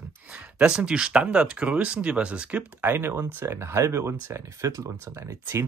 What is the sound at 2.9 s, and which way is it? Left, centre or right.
Speech, right.